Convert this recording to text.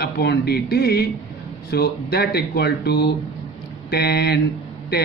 Upon dt, so that equal to tan.